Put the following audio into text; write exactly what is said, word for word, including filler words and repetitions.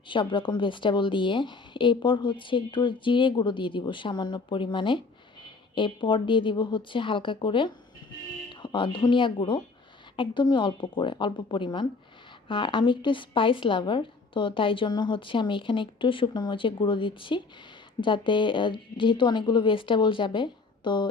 সব রকম ভেজিটেবল দিয়ে। এরপর হচ্ছে একটু জিরে গুঁড়ো দিয়ে দিব সামান্য পরিমাণে। এরপর দিয়ে দিব হচ্ছে হালকা করে ধনিয়া গুঁড়ো, একদমই অল্প করে, অল্প পরিমাণ। আর আমি একটু স্পাইস লাভার, তো তাই জন্য হচ্ছে আমি এখানে একটু শুকনো মরিচের গুঁড়ো দিচ্ছি, যাতে যেহেতু অনেকগুলো ভেজিটেবল যাবে তো।